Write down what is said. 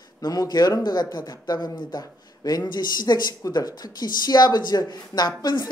너무 게으른 것 같아 답답합니다. 왠지 시댁 식구들, 특히 시아버지의 나쁜